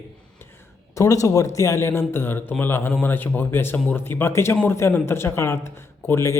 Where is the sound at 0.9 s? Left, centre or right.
Left.